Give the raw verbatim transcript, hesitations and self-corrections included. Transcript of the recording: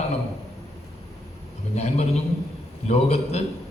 അപ്പം ഞാൻ പറഞ്ഞു, ലോകത്ത്.